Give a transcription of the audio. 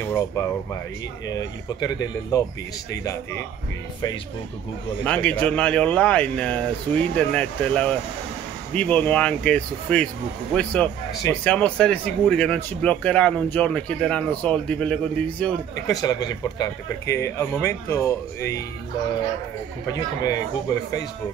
Europa ormai il potere delle lobbies dei dati, quindi Facebook, Google, Ma anche i giornali online, su internet, vivono anche su Facebook. Questo sì. Possiamo stare sicuri che non ci bloccheranno un giorno e chiederanno soldi per le condivisioni? E questa è la cosa importante, perché al momento compagnie come Google e Facebook